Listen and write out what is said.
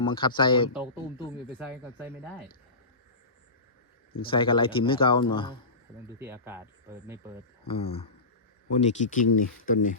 บังคับใส่ ฝนตกตุ้มตุ้มอยู่ไปใส่ก็ใส่ไม่ได้ ใส่กับไหลถิ่มคือเก่าแม่นบ่ ต้องดูที่อากาศเปิดไม่เปิด โอ้ นี่กิ่งนี่ ต้นนี่